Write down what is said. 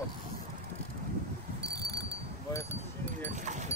Bo jest silny jak.